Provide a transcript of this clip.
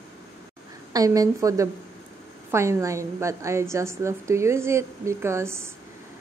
I meant for the fine line, but I just love to use it because